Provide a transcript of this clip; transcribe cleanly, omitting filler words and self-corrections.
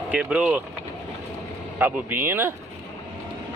Quebrou a bobina.